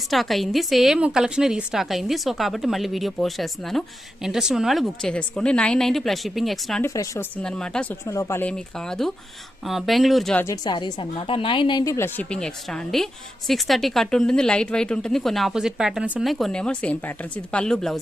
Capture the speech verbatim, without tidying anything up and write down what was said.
Stock అయింది same collection restock అయింది so కాబట్టి మళ్ళీ వీడియో పోస్ట్ చేస్తున్నాను ఇంట్రెస్ట్ ఉన్న వాళ్ళు బుక్ చేసేసుకోండి nine ninety plus shipping extra అండి ఫ్రెష్ వస్తుందన్నమాట సూక్ష్మ లోపాలు ఏమీ కాదు ఆ, బెంగళూరు జార్జెట్ శారీస్ అనమాట nine ninety plus shipping extra అండి six thirty cut ఉంటుంది లైట్ వెయిట్ ఉంటుంది కొన్ని ఆపోజిట్ ప్యాటర్న్స్ ఉన్నాయి కొన్ని ఏమో సేమ్ ప్యాటర్న్స్ ఇది పల్లు బ్లౌజ్.